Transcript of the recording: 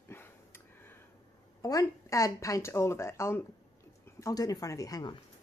I won't add paint to all of it. I'll do it in front of you. Hang on.